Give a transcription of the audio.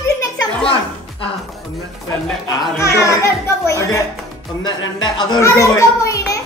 Come on. ആ, ഒന്ന്, രണ്ട്, ആ, രണ്ട് പോയി. അതെടുക്കാൻ പോയി. ഓക്കേ, ഒന്ന്, രണ്ട്, അത് എടുക്കാൻ പോയി. പോയിണ്.